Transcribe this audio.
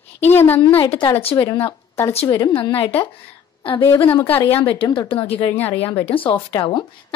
ഇനി അത് നന്നായിട്ട് തിളച്ചു വരും. നന്നായിട്ട് വേവ് നമുക്ക് അറിയാൻ പറ്റും, തൊട്ട് നോക്കിക്കഴിഞ്ഞാൽ അറിയാൻ പറ്റും, സോഫ്റ്റ് ആവും.